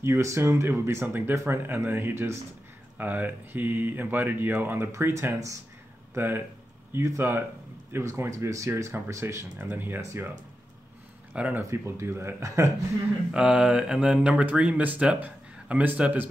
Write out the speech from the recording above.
You assumed it would be something different, and then he invited you out on the pretense that you thought it was going to be a serious conversation, and then he asked you out. I don't know if people do that. And then number three, misstep. A misstep is